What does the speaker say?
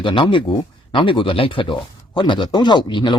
သူနောက်နှစ်ကိုသူလိုက်ထွက်တော့ဟောဒီမှာသူ36ဒီနှလုံး။